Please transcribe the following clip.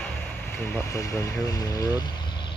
Came back to Gun Hill Main Road.